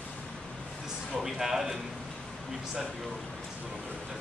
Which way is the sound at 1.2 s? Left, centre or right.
Centre.